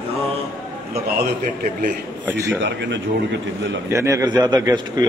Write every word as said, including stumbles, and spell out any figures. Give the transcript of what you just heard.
यहाँ लगा देते हैं टेबलें, सीधी करके ना जोड़ के टेबलें लगा, यानी अगर ज्यादा गेस्ट कोई।